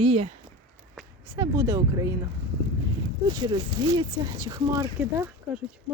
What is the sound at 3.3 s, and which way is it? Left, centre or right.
Speech, centre.